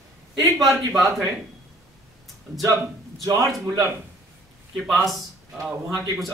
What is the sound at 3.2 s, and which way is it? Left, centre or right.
Speech, right.